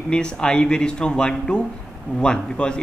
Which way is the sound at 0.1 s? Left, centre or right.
Centre.